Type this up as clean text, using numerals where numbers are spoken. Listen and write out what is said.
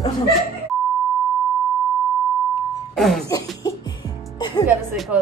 We gotta say